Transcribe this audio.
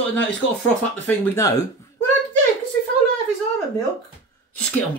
No, it's got to froth up the thing we know. Well, yeah, because if all I have is almond milk. Just get on.